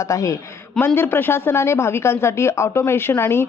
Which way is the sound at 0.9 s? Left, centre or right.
Left.